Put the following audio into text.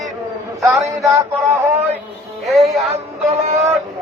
জারি না করা হয়, এই আন্দোলন।